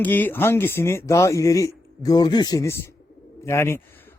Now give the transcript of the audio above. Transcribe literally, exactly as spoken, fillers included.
Hangi, hangisini daha ileri gördüyseniz, yani.